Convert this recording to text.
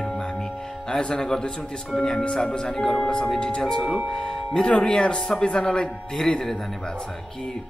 रूपमा हामी आयोजना गर्दैछौँ। त्यसको पनि हामी सार्वजनिक गरौँला सबै डिटेल्सहरू। मित्रहरू, यहाँ सबैजनालाई धेरै धेरै धन्यवाद छ कि।